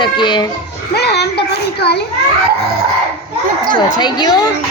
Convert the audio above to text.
શકીએ. મેડમ, આમ તો પડી તો હાલે. જો, થઈ ગયું.